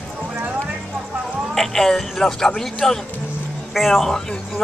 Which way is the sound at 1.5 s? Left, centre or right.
Centre.